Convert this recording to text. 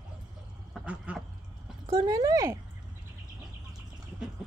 Go night night.